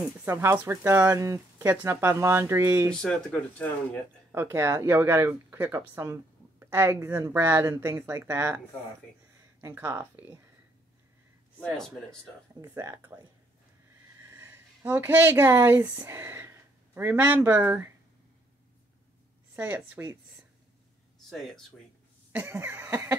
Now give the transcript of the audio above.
Some housework done, catching up on laundry. We still have to go to town yet. Okay, yeah, we got to pick up some eggs and bread and things like that. And coffee. And coffee. Last minute stuff. Exactly. Okay, guys. Remember, say it, sweets. Say it, sweet.